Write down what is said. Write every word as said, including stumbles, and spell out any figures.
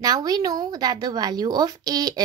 Now we know that the value of A